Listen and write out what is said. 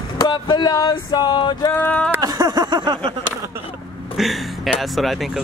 Buffalo Soldier! Yeah, that's what I think of.